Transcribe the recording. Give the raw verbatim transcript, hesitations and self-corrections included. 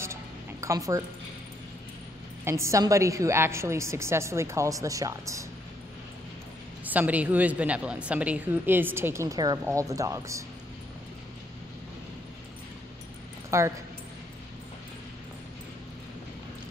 And comfort, and somebody who actually successfully calls the shots. Somebody who is benevolent, somebody who is taking care of all the dogs. Clark.